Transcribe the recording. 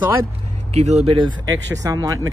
Side, give you a little bit of extra sunlight in the